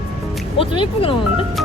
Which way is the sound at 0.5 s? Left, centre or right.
Centre.